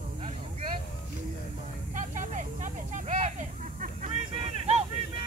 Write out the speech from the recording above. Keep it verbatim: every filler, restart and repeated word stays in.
Chop, chop it, chop it, chop it, chop it. Three minutes. Go.